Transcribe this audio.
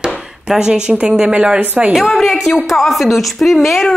Pra gente entender melhor isso aí. Eu abri aqui o Call of Duty primeiro.